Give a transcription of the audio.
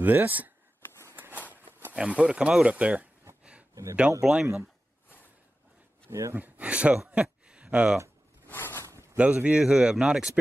This and put a commode up there. Don't blame them. Yeah. So, those of you who have not experienced